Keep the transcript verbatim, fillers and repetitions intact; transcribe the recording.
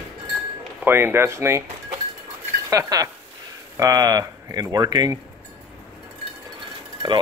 Playing Destiny. uh, and working. I don't.